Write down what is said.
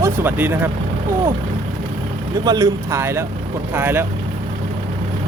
สวัสดีนะครับ โอ้ นึกว่าลืมถ่ายแล้ว กดถ่ายแล้ว